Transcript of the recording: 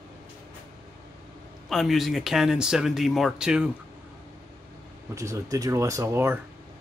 I'm using a Canon 7D Mark II, which is a digital SLR.